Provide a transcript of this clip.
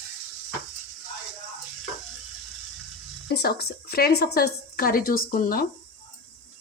Friends, ఒకసారి curry చూసుకుందాం.